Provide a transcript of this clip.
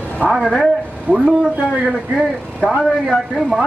ஆகவே உள்ளூர் தேவைகளுக்கு காவேரி ஆற்றில்.